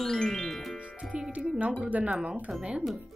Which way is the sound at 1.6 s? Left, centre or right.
Right.